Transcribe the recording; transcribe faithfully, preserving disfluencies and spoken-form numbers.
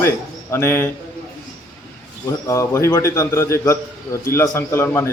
આવે અને વહીવટીતંત્ર જે ગત જિલ્લા સંકલનમાં.